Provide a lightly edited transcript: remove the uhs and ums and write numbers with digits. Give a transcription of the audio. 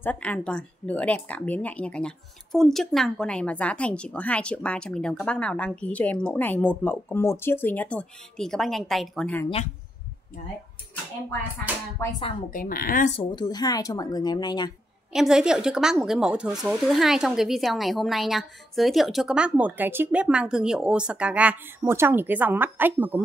Rất an toàn, lửa đẹp, cảm biến nhạy nha cả nhà. Full chức năng, con này mà giá thành chỉ có 2.300.000 đồng. Các bác nào đăng ký cho em mẫu này, một mẫu có một chiếc duy nhất thôi thì các bác nhanh tay thì còn hàng nhá. Đấy, em quay sang một cái mã số thứ hai cho mọi người ngày hôm nay nha. Em giới thiệu cho các bác một cái mẫu thứ số thứ hai trong cái video ngày hôm nay nha. Giới thiệu cho các bác một cái chiếc bếp mang thương hiệu Osaka, một trong những cái dòng mắt ếch mà có.